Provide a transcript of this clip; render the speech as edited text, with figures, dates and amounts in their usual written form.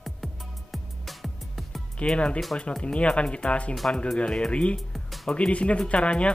Oke, nanti voice note ini akan kita simpan ke galeri. Oke, di sini untuk caranya.